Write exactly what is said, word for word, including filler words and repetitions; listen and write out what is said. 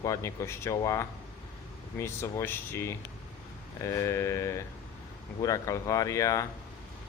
Dokładnie kościoła w miejscowości e, Góra Kalwaria.